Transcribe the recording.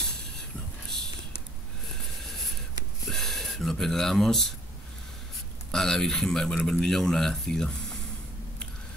No perdamos a la Virgen María. Bueno, pero el niño aún no ha nacido.